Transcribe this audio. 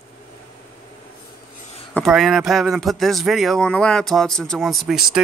I'll probably end up having to put this video on the laptop since it wants to be stupid.